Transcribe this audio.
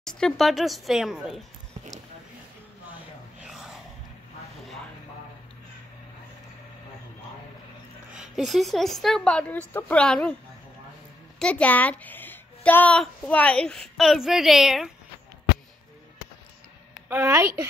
Mr. Butters' family. This is Mr. Butters, the brother, the dad, the wife over there. Alright.